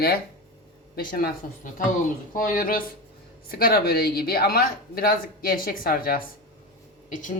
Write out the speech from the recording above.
Beşamel soslu tavuğumuzu koyuyoruz. Sigara böreği gibi ama biraz gevşek saracağız. İçinde.